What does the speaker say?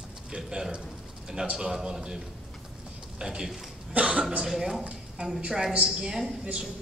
Get better, and that's what I want to do. Thank you. Mr. Hale. I'm going to try this again. Mr.